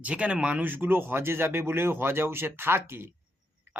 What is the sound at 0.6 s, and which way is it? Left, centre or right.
Speech, right.